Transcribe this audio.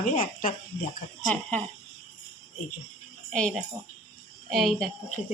একটা দেখাচ্ছি। হ্যাঁ হ্যাঁ, এই যে, এই দেখো, এই দেখো। খেতে।